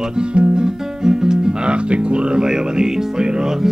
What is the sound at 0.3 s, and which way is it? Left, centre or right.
Guitar, right.